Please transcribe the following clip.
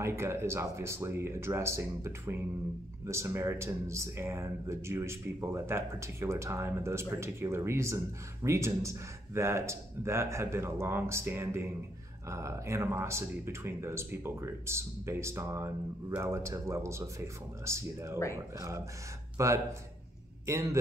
Micah is obviously addressing between the Samaritans and the Jewish people at that particular time and those particular regions, that had been a long-standing animosity between those people groups based on relative levels of faithfulness, you know. Right. But in